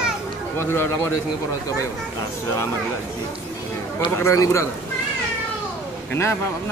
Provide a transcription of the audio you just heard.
Abang sudah lama di Singapura atau apa ya? Sudah lama juga di sini. Apa kenal ni budak tu? Kenapa?